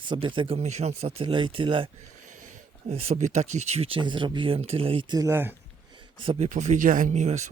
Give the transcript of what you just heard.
Sobie tego miesiąca tyle i tyle, sobie takich ćwiczeń zrobiłem tyle i tyle, sobie powiedziałem miłe słowa.